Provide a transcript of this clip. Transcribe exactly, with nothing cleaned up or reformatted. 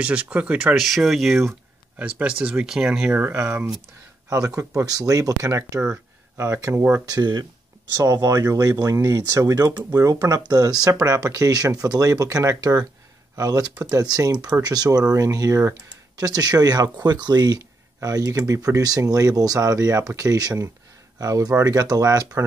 Just quickly try to show you as best as we can here um, how the QuickBooks Label Connector uh, can work to solve all your labeling needs. So we'd op we open up the separate application for the label connector. Uh, let's put that same purchase order in here just to show you how quickly uh, you can be producing labels out of the application. Uh, we've already got the last printer.